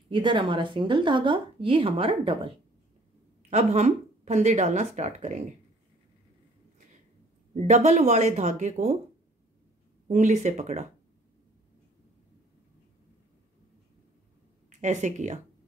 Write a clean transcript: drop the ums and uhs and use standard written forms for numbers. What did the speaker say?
इधर हमारा सिंगल धागा, ये हमारा डबल। अब हम फंदे डालना स्टार्ट करेंगे। डबल वाले धागे को उंगली से पकड़ा, ऐसे किया।